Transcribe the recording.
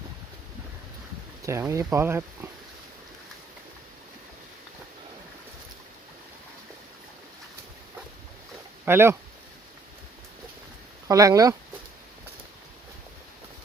แจกไม่พอแล้วครับ ไปเร็ว เข้าแรงเร็ว